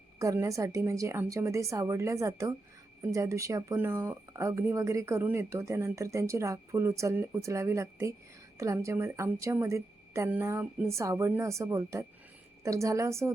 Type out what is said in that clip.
करण्यासाठी म्हणजे आमच्यामध्ये सावडल्या जातं. ज्या दिवशी आपण अग्नी वगैरे करून येतो, त्यानंतर त्यांची राखफूल उचलावी लागते. तर आमच्यामध्ये त्यांना सावडणं असं बोलतात. तर झालं असं.